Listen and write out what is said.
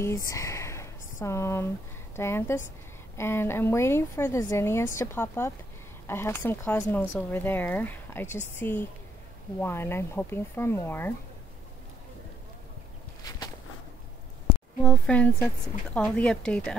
These some dianthus, and I'm waiting for the zinnias to pop up. I have some cosmos over there. I just see one. I'm hoping for more. Well, friends, that's all the update.